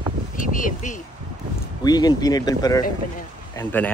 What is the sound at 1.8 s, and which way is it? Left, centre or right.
Speech, centre.